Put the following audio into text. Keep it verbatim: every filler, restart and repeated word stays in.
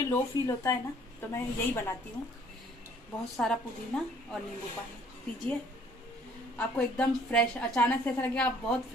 Low feel होता है ना, तो मैं यही बनाती हूँ, बहुत सारा पुदीना और नींबू पानी पीजिए, आपको एकदम फ्रेश, अचानक से ऐसा लगेगा आप बहुत।